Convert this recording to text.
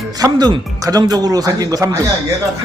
3등 가정적으로 생긴 거 3등. 아니야, 얘가.